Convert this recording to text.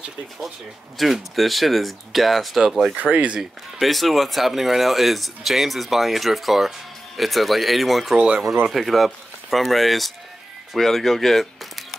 Such a big culture. Dude, this shit is gassed up like crazy. Basically what's happening right now is James is buying a drift car. It's a like 81 Corolla, and we're going to pick it up from Ray's. We got to go get